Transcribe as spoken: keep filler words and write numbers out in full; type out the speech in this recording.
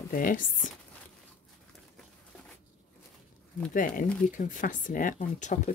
This, and then you can fasten it on top of